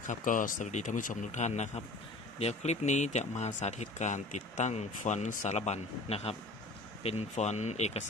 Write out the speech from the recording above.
ครับก็สวัสดีท่านผู้ชมทุกท่านนะครับ เดี๋ยวคลิปนี้จะมาสาธิตการติดตั้งฟอนต์สารบัญนะครับ เป็นฟอนต์เอก